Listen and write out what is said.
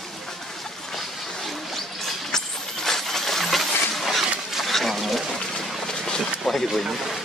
វាយវិញ។